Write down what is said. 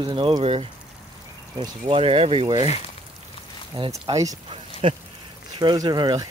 Over. There's water everywhere, and it's ice. It's frozen really.